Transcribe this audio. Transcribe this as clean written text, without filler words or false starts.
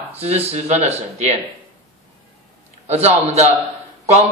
这是十分的省电。而在我们的光。